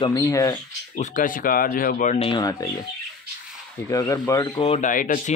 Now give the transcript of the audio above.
कमी है उसका शिकार जो है बर्ड नहीं होना चाहिए, ठीक है। अगर बर्ड को डाइट अच्छी।